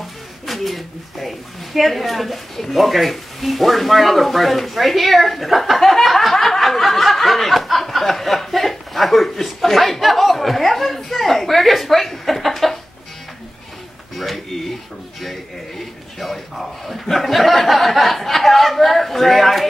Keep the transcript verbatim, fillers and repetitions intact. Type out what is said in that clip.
He needed the space. Ken, Okay, where's my other presents? Right here. I was just kidding. I was just kidding. I know. For heaven's sake. We're just right. Ray E from J A and Shelley R. Albert J I.